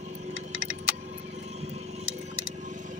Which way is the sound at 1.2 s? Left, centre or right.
Right.